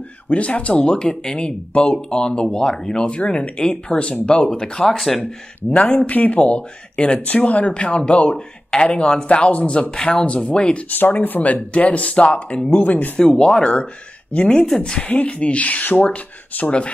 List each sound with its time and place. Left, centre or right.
0.3 s speech: left
0.9 s speech: left
4.9 s speech: centre
5.7 s speech: left
10.9 s speech: left
12.7 s speech: left
13.2 s speech: centre
14.3 s speech: left
14.8 s speech: left
15.1 s speech: left